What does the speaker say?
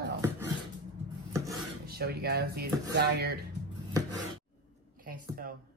Let me show you guys the desired. Okay, so.